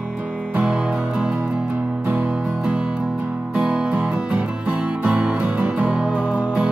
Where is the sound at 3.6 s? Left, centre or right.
Right.